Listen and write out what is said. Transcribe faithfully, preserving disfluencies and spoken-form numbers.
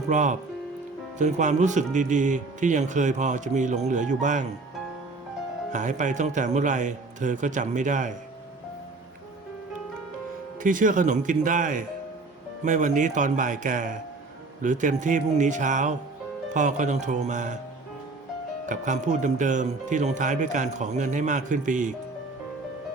รอบๆจนความรู้สึกดีๆ ที่ยังเคยพอจะมีหลงเหลืออยู่บ้าง หายไปตั้งแต่เมื่อไรเธอก็จำไม่ได้ ที่เชื่อขนมกินได้ ไม่วันนี้ตอนบ่ายแก่ หรือเต็มที่พรุ่งนี้เช้า พ่อก็ต้องโทรมา กับคำพูดเดิมๆที่ลงท้ายด้วยการขอเงินให้มากขึ้นไปอีก